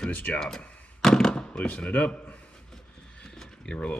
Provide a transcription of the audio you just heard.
For this job. Loosen it up, give her a little.